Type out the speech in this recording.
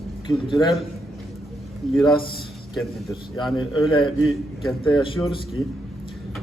Kültürel miras kentidir. Yani öyle bir kentte yaşıyoruz ki.